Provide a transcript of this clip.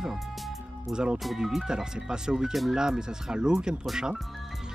aux alentours du 8. Alors c'est pas ce week-end là, mais ça sera le week-end prochain.